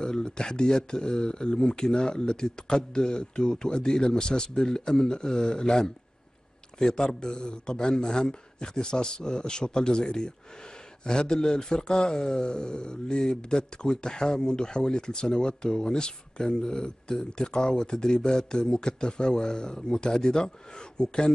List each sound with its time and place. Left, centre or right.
0.0 s speech: left